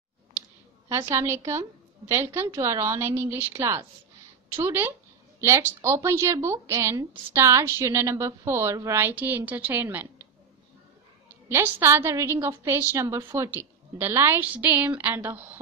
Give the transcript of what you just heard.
Assalamu alaikum. Welcome to our online English class. Today, let's open your book and start unit number 4, Variety Entertainment. Let's start the reading of page number 40. The lights dim and the